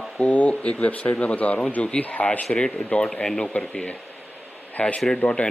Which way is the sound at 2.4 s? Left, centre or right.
Centre.